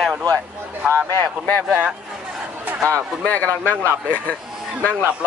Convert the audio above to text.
มาด้วย พาแม่คุณแม่มาด้วยฮะ คุณแม่กำลังนั่งหลับเลย นั่งหลับ